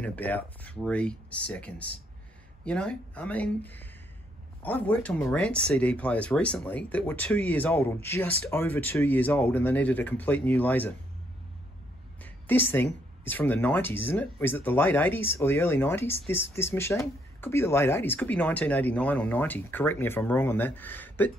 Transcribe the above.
In about 3 seconds. You know, I mean, I've worked on Marantz CD players recently that were 2 years old or just over 2 years old, and they needed a complete new laser. This thing is from the 90s, isn't it? Or is it the late 80s or the early 90s, this machine? Could be the late 80s, could be 1989 or 90. Correct me if I'm wrong on that. But